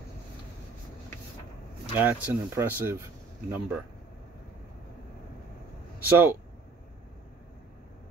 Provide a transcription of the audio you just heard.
That's an impressive number. So,